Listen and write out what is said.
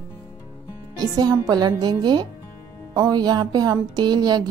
इसे हम पलट देंगे और यहाँ पे हम तेल या घी।